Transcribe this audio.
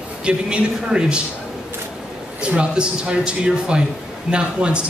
Giving me the courage throughout this entire 2-year fight. Not once